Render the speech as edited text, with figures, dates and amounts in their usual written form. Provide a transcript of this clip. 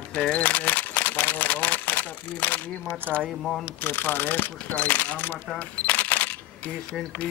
Παρθένε, παρορώσα τα πλημμελήματα ημών και παρέχουσα ιλάματα της εν.